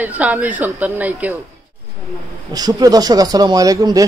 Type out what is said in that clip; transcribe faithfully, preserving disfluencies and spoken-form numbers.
স্বামী সন্তান নাই কেউ। সুপ্রিয় দর্শক, আসসালামু আলাইকুম। দেশ।